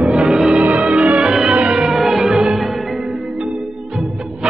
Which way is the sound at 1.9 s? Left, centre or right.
Centre.